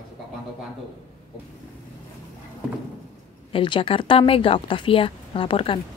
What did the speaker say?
Dari Jakarta, Mega Octavia melaporkan.